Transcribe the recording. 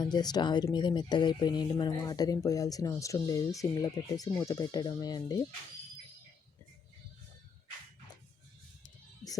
Just ఆవిరి మీద మెత్తగా అయిపోయినాయండి. మనం వాటర్ ఏం పోయాల్సిన అవసరం లేదు. సిమ్లో పెట్టేసి మూత పెట్టడమే అండి. సో.